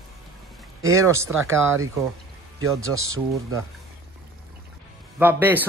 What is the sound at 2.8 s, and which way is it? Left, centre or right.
Speech, right.